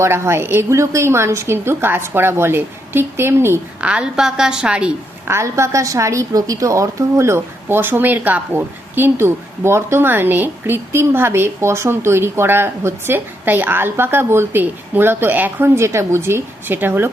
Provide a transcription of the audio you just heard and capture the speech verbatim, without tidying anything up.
করা হয়, এগুলোকেই মানুষ কিন্তু কাজ করা বলে। ঠিক তেমনি আলপাকা শাড়ি, আলপাকা শাড়ি প্রকৃত অর্থ হলো পশমের কাপড়, কিন্তু বর্তমানে কৃত্রিমভাবে পশম তৈরি করা হচ্ছে, তাই আলপাকা বলতে মূলত এখন যেটা বুঝি সেটা হলো।